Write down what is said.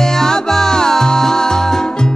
Aba.